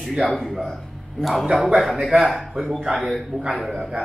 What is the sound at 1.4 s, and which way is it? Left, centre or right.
Speech, centre.